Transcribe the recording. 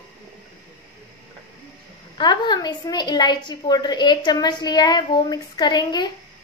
अब हम इसमें इलायची पाउडर 1 चम्मच लिया है, वो मिक्स करेंगे।